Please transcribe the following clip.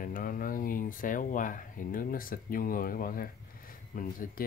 Nó nghiêng xéo qua thì nước nó xịt vô người các bạn ha. Mình sẽ chế.